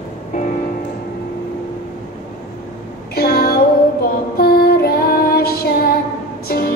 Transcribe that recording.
เขาบอกพระราชา